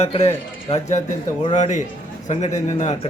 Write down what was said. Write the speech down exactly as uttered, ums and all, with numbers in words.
ಕಡೆ ರಾಜ್ಯಾದ್ಯಂತ ಓಡಾಡಿ ಸಂಘಟನೆಯನ್ನು.